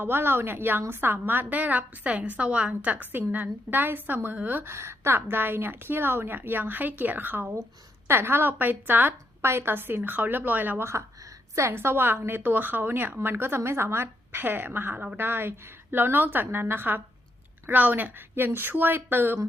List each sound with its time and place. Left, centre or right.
0.0 s a woman's voice: right
4.7 s a woman's voice: right
10.8 s a woman's voice: right